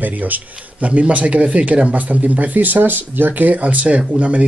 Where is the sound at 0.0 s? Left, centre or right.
Right.